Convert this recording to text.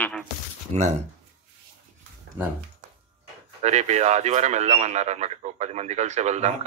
నా నా. రేపు ఆదివారం వెళ్దాం అన్నారు అనమాట. 10 మంది కలిసి వెళ్దాం.